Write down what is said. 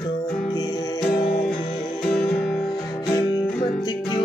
के आगे हिम्मत क्यों।